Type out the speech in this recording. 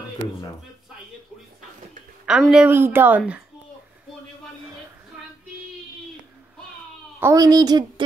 Google now. I'm nearly done. All we need to do.